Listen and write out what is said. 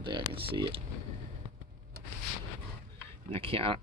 I think I can see it. And I can't.